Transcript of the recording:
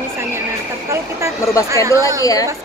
Misalnya. Nah, tapi kalau kita merubah schedule lagi ya. Merubah.